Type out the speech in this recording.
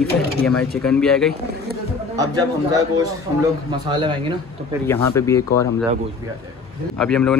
ये हमारी चिकन भी आ गई। अब जब हमजा गोश्त हम लोग मसाला लगाएंगे ना तो फिर यहाँ पे भी एक और हमजा गोश्त भी आ जाएगा। अभी हम लोगों ने।